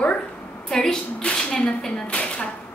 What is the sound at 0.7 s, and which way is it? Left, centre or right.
A woman's voice, centre.